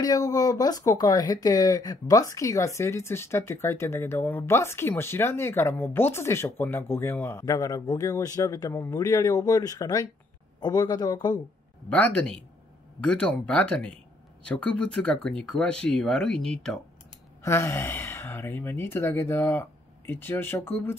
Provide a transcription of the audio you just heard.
リア語がバスコから経て、バスキーが成立したって書いてんだけど、バスキーも知らねえからもうボツでしょ、こんな語源は。だから語源を調べても無理やり覚えるしかない。覚え方はこう。Botany, good on botany。植物学に詳しい悪いニート。はぁ、あれ今ニートだけど、一応植物